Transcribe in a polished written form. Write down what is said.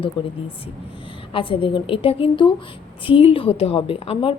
করে দিয়েছি। আচ্ছা দেখুন, এটা কিন্তু চিল্ড হতে হবে। আমার।